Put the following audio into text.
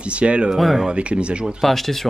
Officiel avec les mises à jour et tout. Pas acheter sur